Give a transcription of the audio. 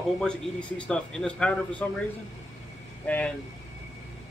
A whole bunch of EDC stuff in this pattern for some reason, and